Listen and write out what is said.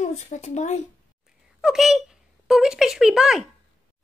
Which pet to buy. Okay, but which pet should we buy?